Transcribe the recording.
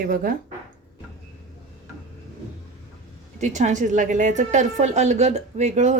हे बघा किती छान शिजला गेला. याचं टरफल अलगद वेगळं.